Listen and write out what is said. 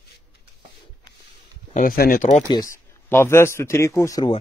هذا ثاني trois pièces، la veste و tricot سروال.